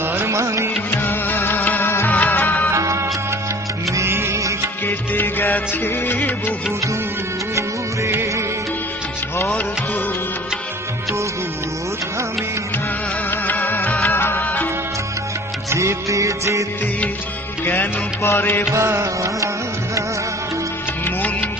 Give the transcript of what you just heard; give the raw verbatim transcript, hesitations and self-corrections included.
মানে না। মেঘ কেটে গেছে বহু দূরে, ঝড় তো তবুও থামে না। যেতে যেতে কেন পরে বাধা মন।